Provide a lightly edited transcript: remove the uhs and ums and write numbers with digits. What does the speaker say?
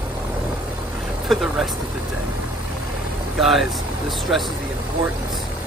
For the rest of the day. Guys, this stresses the importance.